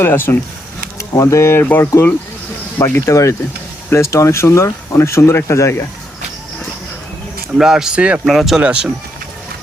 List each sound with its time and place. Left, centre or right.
0.0 s speech: left
0.9 s speech: left
7.6 s speech: centre
8.3 s speech: centre